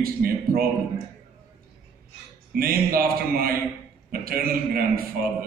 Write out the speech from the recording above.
Gives me a problem. Named after my paternal grandfather.